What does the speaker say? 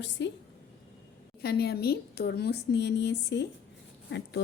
এখানে আমি তরমুজ নিয়ে নিয়েছি আর।